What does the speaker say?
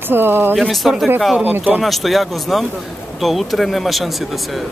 Ја мислам дека од она што ја го знам, до утре нема шанси да се